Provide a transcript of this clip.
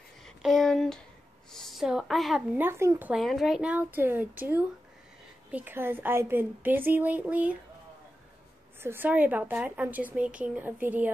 And so I have nothing planned right now to do because I've been busy lately. So sorry about that. I'm just making a video.